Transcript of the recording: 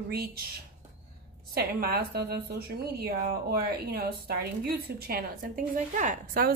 Reach certain milestones on social media, or, you know, starting YouTube channels and things like that. So I was